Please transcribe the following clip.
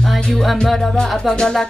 Are you a murderer, a burglar?